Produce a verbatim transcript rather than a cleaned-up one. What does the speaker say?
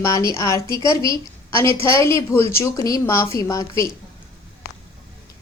માની આરતી કરવી અને થયેલી ભૂલચૂકની માફી માંગવી.